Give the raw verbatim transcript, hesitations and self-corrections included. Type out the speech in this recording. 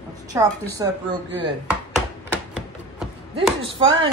Let's chop this up real good. This is fun.